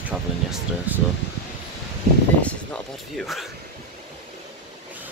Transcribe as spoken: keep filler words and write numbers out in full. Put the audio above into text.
Travelling yesterday, so this is not a bad view.